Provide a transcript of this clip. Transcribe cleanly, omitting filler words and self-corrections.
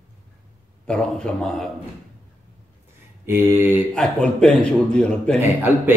Però, insomma. E ecco, Alpen, si vuol dire, Alpen. Alpen.